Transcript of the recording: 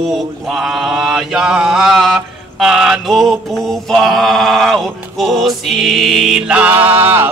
Croyant, nous pouvons aussi la.